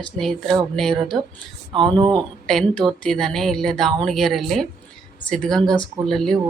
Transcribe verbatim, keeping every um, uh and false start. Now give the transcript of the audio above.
ಸ್ನೇಹಿತರೆ, ಒಬ್ಬನೇ ಇರೋದು. ಅವನು ಟೆಂತ್ ಓದ್ತಿದ್ದಾನೆ ಇಲ್ಲೇ ದಾವಣಗೆರೆಯಲ್ಲಿ ಸಿದ್ಧಗಂಗಾ ಸ್ಕೂಲಲ್ಲಿ.